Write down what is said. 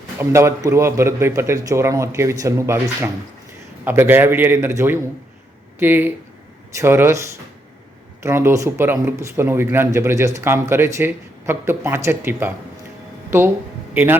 અમદાવાદ પૂર્વ, ભરતભાઈ પટેલ, 942896223. આપણે ગયા વિડીયાની અંદર જોયું કે છ રસ ત્રણ દોષ ઉપર અમૃત પુષ્પનું વિજ્ઞાન જબરજસ્ત કામ કરે છે, ફક્ત 5 જ ટીપા. તો એના.